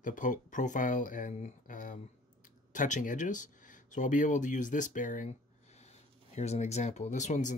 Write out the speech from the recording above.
the profile and touching edges. So I'll be able to use this bearing. Here's an example. This one's